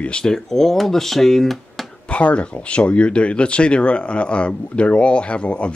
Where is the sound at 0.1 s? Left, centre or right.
Centre.